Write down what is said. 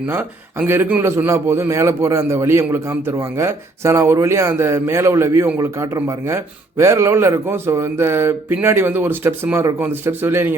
அங்கே இருக்குங்கள சொன்னால் போதும், மேலே போகிற அந்த வழியை உங்களுக்கு காமி தருவாங்க. ஸோ நான் ஒரு வழியாக அந்த மேலே உள்ள வியூ உங்களுக்கு காட்டுறேன் பாருங்கள், வேறு லெவலில் இருக்கும். ஸோ இந்த பின்னாடி வந்து ஒரு ஸ்டெப்ஸ் மாதிரி இருக்கும். அந்த ஸ்டெப்ஸ் வழியாக நீங்கள்